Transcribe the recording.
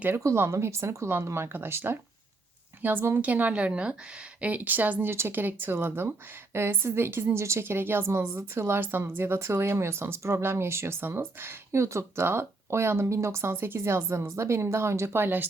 Kullandım. Hepsini kullandım arkadaşlar. Yazmamın kenarlarını ikişer zincir çekerek tığladım. Siz de iki zincir çekerek yazmanızı tığlarsanız ya da tığlayamıyorsanız, problem yaşıyorsanız YouTube'da Oya Hanım 1098 yazdığınızda benim daha önce paylaştığım